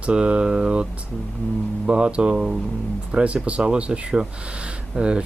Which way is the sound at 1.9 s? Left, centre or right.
Right.